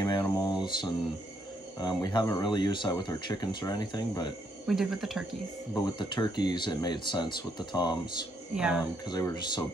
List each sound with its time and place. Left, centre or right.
0.0 s a sound: centre
1.8 s speech: centre
4.6 s speech: centre
5.8 s speech: centre
8.5 s speech: centre
9.1 s speech: centre